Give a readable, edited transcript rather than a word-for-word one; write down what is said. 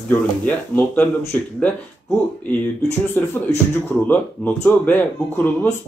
Görün diye. Notlarım da bu şekilde. Bu 3. sınıfın 3. kurulu notu ve bu kurulumuz.